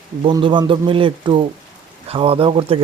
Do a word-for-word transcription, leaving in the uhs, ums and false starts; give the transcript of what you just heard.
বন্ধু বান্ধব মিলে একটু খাওয়া দাওয়া করতে।